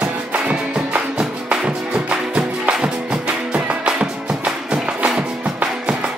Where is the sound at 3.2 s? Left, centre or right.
Right.